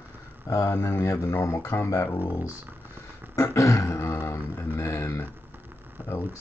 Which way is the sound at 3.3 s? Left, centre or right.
Left.